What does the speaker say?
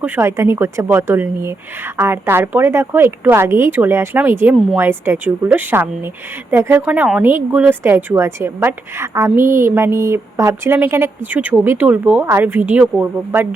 খুব শয়তানি করছে বোতল নিয়ে। আর তারপরে দেখো একটু আগেই চলে আসলাম এই যে মোয়াই স্ট্যাচুগুলোর সামনে। দেখো ওখানে অনেকগুলো স্ট্যাচু আছে, বাট আমি মানে ভাবছিলাম এখানে কিছু ছবি তুলবো আর ভিডিও করব, বাট।